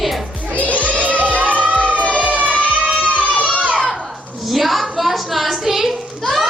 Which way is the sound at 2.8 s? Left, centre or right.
Right.